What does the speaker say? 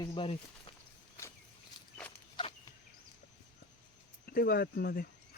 बारीक. ते आतमध्ये.